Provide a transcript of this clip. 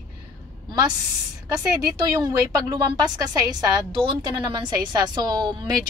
Mas, kasi dito yung way, pag lumampas ka sa isa, doon ka na naman sa isa. So, medyo